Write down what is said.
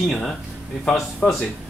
Né? Bem fácil de fazer.